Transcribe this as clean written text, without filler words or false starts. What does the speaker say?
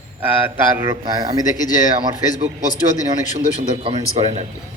তার আমি দেখি যে আমার ফেসবুক পোস্টেও তিনি অনেক সুন্দর সুন্দর কমেন্টস করেন আর কি।